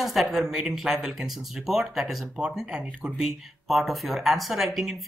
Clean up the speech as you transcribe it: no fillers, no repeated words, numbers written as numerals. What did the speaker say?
That were made in Clive Wilkinson's report, that is important, and it could be part of your answer writing in